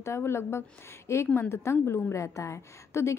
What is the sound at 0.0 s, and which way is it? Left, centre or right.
A woman's voice, left.